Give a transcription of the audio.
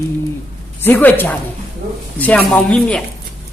ဈေးကွက်ဂျာနယ်ဆရာမောင်မြင့်မြတ်။